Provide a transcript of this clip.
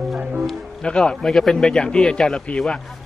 แล้วก็มันก็เป็นไปอย่างที่อาจารย์ระพีว่า